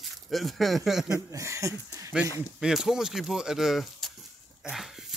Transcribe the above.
Men jeg tror måske på, at.